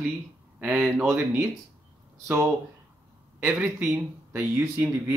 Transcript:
And other needs. So everything that you see in the